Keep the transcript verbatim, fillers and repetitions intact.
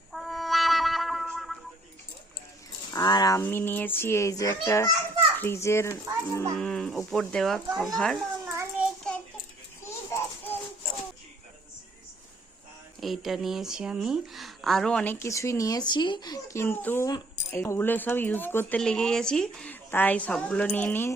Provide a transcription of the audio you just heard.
আর আমি নিয়েছি এই যে একটা ফ্রিজের উপর দেওয়া কভার, এইটা নিয়েছি আমি। আরও অনেক কিছুই নিয়েছি, কিন্তু ওগুলো সব ইউজ করতে লেগে গেছি, তাই সবগুলো নিয়ে নিই।